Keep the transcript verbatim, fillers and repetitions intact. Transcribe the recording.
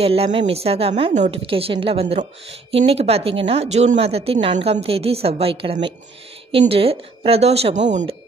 எல்லாமே மிஸ் ஆகாமல் நோட்டிஃபிகேஷனில் வந்துடும். இன்றைக்கி பார்த்தீங்கன்னா ஜூன் மாதத்தின் நான்காம் தேதி செவ்வாய்க்கிழமை. இன்று பிரதோஷமும் உண்டு.